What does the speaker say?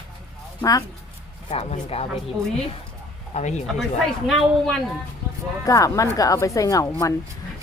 มัก กะมันก็เอาไปถิ่ม ปุ๋ย เอาไปถิ่ม เอาไปใส่เงามัน กาบมันก็เอาไปใส่เหงามัน